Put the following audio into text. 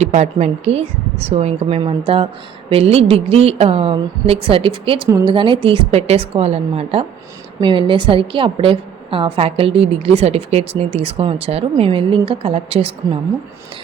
డిపార్ట్మెంట్కి. సో ఇంకా మేమంతా వెళ్ళి degree like certificates ముందుగానే తీసి పెట్టేసుకోవాలన్నమాట. మేము వెళ్ళేసరికి అప్పుడే ఫ్యాకల్టీ డిగ్రీ సర్టిఫికేట్స్ని తీసుకొని వచ్చారు. మేము వెళ్ళి ఇంకా కలెక్ట్ చేసుకున్నాము.